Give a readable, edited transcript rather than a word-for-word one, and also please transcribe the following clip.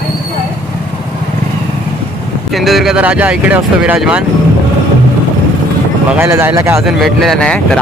सिंधुदुर्गाचा राजा इकडे असतो विराजमान. बघायला जायला काय अजून भेटलेलं नाही तर.